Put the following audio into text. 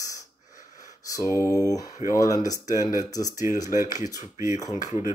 So we all understand that this deal is likely to be concluded.